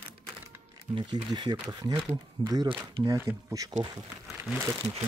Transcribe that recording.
Никаких дефектов нету, дырок, мятин, пучков. Никак ничего.